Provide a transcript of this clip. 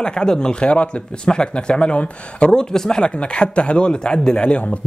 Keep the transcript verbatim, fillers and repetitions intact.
لك عدد من الخيارات اللي بتسمح لك انك تعملهم. ال root بيسمح لك انك حتى هذول تعدل عليهم.